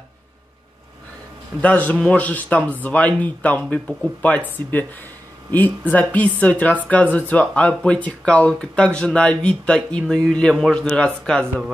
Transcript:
Даже можешь там звонить там и покупать себе. И записывать, рассказывать об этих колонках. Также на Авито и на Юле можно рассказывать.